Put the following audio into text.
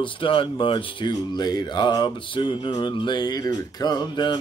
It's done much too late. Ah, but sooner or later it comes down.